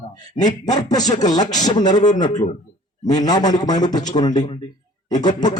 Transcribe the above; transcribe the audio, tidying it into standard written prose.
నీ పర్పస్ యొక్క లక్ష్యం నెరవేరినట్లు మీ నామానికి మహిమ తెచ్చుకోనండి. ఈ గొప్ప.